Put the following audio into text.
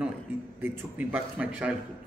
They took me back to my childhood.